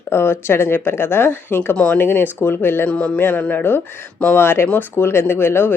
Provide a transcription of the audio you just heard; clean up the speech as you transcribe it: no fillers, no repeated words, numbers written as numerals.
వచ్చాడని చెప్పాను కదా. ఇంకా మార్నింగ్ నేను స్కూల్కి వెళ్ళాను మమ్మీ అని అన్నాడు. మా వారేమో స్కూల్కి ఎందుకు వెళ్ళావు?